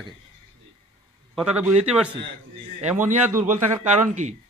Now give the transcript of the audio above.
কথাটা বুঝাইতে পারছি? অ্যামোনিয়া দুর্বল থাকার কারণ কি?